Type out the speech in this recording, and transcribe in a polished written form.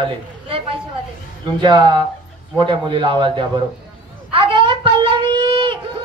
आले. लय पैसेवाले. तुमच्या मोठ्या मुलीला आवाज द्या बरोबर. अगे पल्लवी.